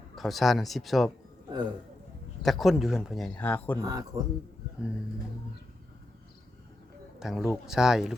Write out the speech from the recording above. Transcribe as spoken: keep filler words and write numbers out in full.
ข้าวสารนั่นสิบซอบ เออ จักคนอยู่เฮือนพ่อใหญ่ห้าคน ห้าคน อืมทั้งลูกชายลูก